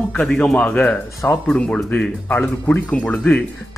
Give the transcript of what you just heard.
அதிகமாக சாப்பிடும் பொழுது அல்லது குடிக்கும் பொழுது.